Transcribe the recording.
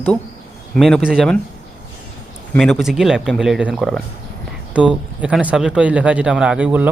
কিন্তু মেন অফিসে যাবেন, মেন অফিসে গিয়ে life time validation করাবেন। তো এখানে সাবজেক্ট ওয়াইজ লেখা, যেটা আমরা আগেই বললাম।